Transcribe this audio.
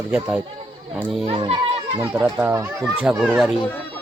घेत आहेत आणि नंतर आता पुढच्या गुरुवारी.